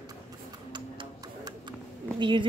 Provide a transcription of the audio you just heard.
You